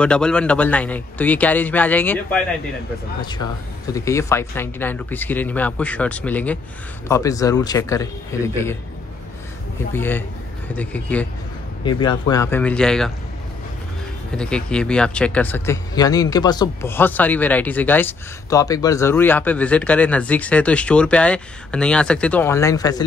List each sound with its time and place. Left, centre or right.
0.0 s a man's voice: centre
9.9 s a man's voice: centre
11.8 s a man's voice: centre
14.3 s speech: centre